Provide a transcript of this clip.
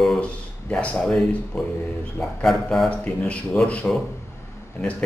Ya sabéis, pues las cartas tienen su dorso. En este